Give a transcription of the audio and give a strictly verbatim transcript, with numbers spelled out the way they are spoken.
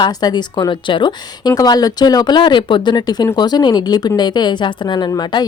Pasta తీసుకొని వచ్చారు. ఇంకా వాళ్ళు వచ్చే లోపల రేపు పొద్దున్న టిఫిన్ కోసం నేను ఇడ్లీ పిండి అయితే వేసేస్తున్నాను అనమాట.